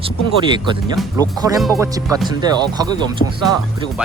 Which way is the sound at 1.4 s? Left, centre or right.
Centre.